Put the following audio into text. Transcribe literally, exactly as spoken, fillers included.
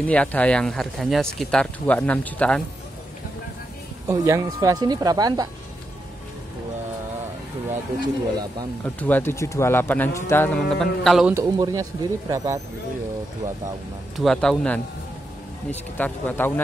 Ini ada yang harganya sekitar dua puluh enam jutaan. Oh, yang sebelah sini berapaan, Pak? Dua dua tujuh dua delapan. Oh, dua puluh tujuh dua puluh delapanan juta, teman-teman. Kalau untuk umurnya sendiri berapa? Itu ya dua tahunan. Dua tahunan. Ini sekitar dua tahunan.